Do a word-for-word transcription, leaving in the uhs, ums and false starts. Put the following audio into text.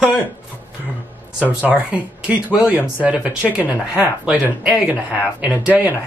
So sorry. Keith Williams said if a chicken and a half laid an egg and a half in a day and a